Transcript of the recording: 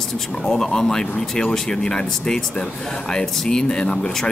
From all the online retailers here in the United States that I have seen, and I'm going to try